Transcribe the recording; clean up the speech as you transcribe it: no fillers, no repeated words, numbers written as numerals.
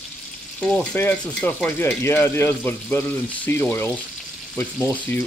Full of fats and stuff like that. Yeah, it is, but it's better than seed oils, which most of you